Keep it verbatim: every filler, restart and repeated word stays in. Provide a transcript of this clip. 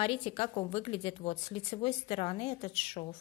Смотрите, как он выглядит вот с лицевой стороны этот шов.